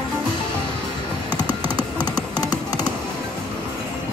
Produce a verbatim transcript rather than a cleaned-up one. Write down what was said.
(no speech)